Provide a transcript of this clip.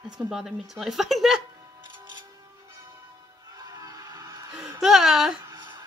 That's gonna bother me till I find that. Ah!